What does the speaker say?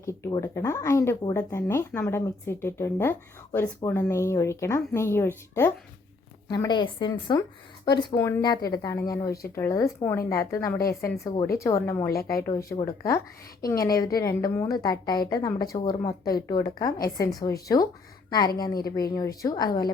ഇട്ട് കൊടുക്കണം. അതിന്റെ കൂടെ തന്നെ നമ്മുടെ മിക്സ് ഇട്ടിട്ടുണ്ട്. ഒരു സ്പൂണ് നെയ്യ് ഒഴിക്കണം. നെയ്യ് ഒഴിച്ചിട്ട് നമ്മുടെ എസൻസും ഒരു സ്പൂണിന്റെ അകത്ത് എടുത്താണ് ഞാൻ ഒഴിച്ചിട്ടുള്ളത്. സ്പൂണിന്റെ അകത്ത് നമ്മുടെ എസൻസ് കൂടി ചോറിന്റെ മുകളിലേക്കായിട്ട് ഒഴിച്ച് കൊടുക്കുക. ഇങ്ങനെ ഒരു 2-3 തട്ടായിട്ട് നമ്മുടെ ചോറ് മൊത്തം ഇട്ട് കൊടുക്കാം. എസൻസ് ഒഴിച്ചു, നാരങ്ങ നീര് പിഴിഞ്ഞൊഴിച്ചു, അതുപോലെ.